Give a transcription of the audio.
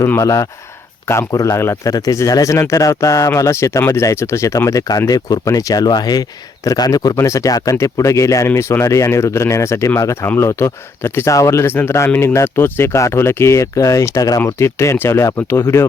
मला काम करू लागला. तर ते झाल्याच्या नंतर आता मला शेतामध्ये जायचं होतं. शेतामध्ये कांदे खुरपणे चालू आहे. तर कांदे खुरपण्यासाठी आकांते पुढे गेले आणि मी सोनाली आणि रुद्र नेण्यासाठी मागं थांबलो होतो. तर तिचं आवरलं, त्याच्यानंतर आम्ही निघणार. तोच एक आठवलं की एक इंस्टाग्रामवरती ट्रेंड चालू आहे, आपण तो व्हिडिओ.